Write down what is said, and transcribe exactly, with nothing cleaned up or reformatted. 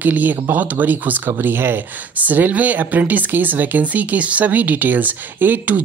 के लिए एक बहुत बड़ी खुशखबरी है। रेलवे अप्रेंटिस के इस वैकेंसी के सभी details A to.